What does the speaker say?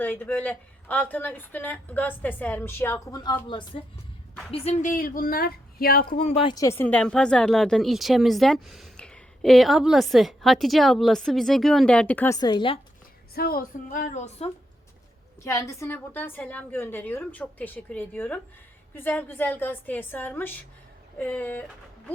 Böyle altına üstüne gazete sermiş Yakup'un ablası. Bizim değil bunlar. Yakup'un bahçesinden, pazarlardan, ilçemizden. Ablası, Hatice ablası bize gönderdi kasayla. Sağ olsun, var olsun. Kendisine buradan selam gönderiyorum. Çok teşekkür ediyorum. Güzel güzel gazeteye sarmış. Bu